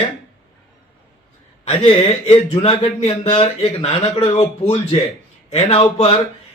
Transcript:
આજે એ જુનાગઢની અંદર એક નાનકડો એવો પુલ છે, એના ઉપર.